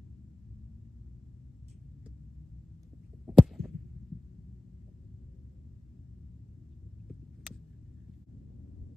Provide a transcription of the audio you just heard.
(no speech)